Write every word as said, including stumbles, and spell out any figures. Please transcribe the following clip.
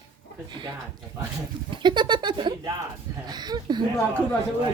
ก็สีด้านใช่ปะ สีด้าน คือว่าคือว่าจะเอ้ย